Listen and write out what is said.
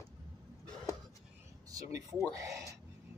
74.